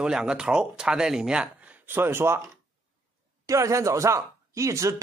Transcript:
有两个头插在里面，所以说第二天早上一直。